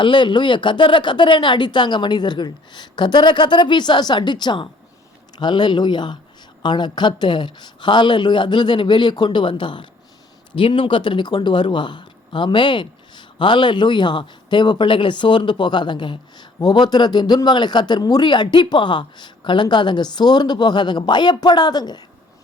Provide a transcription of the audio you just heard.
அல்லேலூயா. கதற கதறன்னு அடித்தாங்க மனிதர்கள். கதற கதற பிசாசு அடித்தான். அல்லேலூயா. ஆனால் கர்த்தர் ஹல்லேலூயா அதிலிருந்து என்னை வெளியே கொண்டு வந்தார். இன்னும் கர்த்தர் என்னை கொண்டு வருவார். ஆமென். ஹல்லேலூயா. தேவ பிள்ளைகளை சோர்ந்து போகாதங்க. உபத்திரத்தின் துன்பங்களை கர்த்தர் முறி அடிப்பா. கலங்காதங்க, சோர்ந்து போகாதங்க, பயப்படாதங்க.